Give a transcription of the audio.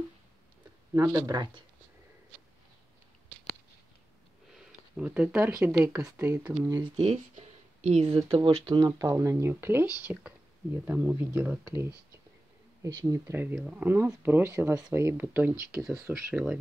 Надо брать. Вот эта орхидейка стоит у меня здесь. И из-за того, что напал на нее клещик, я там увидела клещ, я еще не травила, она сбросила свои бутончики, засушила.